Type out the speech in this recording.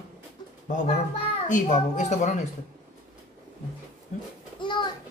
बाउ बनाउनु। यी बाबु यस्तो बनाउनु, यस्तो। No.